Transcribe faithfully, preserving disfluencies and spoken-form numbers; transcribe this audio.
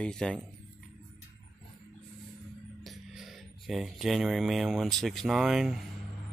Do you think? Okay, January Man one six nine.